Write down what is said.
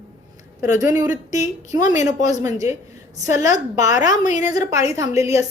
रजोनिवृत्ती किंवा मेनोपॉज म्हणजे सलग 12 महिने जर पाळी थांबलेली असेल.